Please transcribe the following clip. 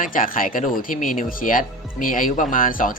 จากไขกระดูกที่มีนิวเคลียส มีอายุประมาณ